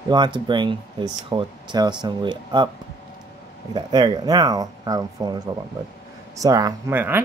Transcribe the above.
You want to bring his whole tail assembly up like that. There you go. Now, have him full in his robot mode. Sorry, man, I'm